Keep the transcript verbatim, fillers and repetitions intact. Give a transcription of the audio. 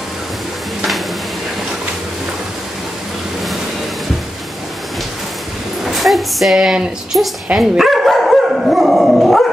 Hudson, it's just Henry.